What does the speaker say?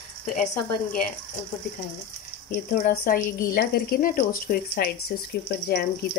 तो ऐसा बन गया है, ऊपर दिखाएंगे। ये थोड़ा सा ये गीला करके ना टोस्ट को एक साइड से उसके ऊपर जैम की।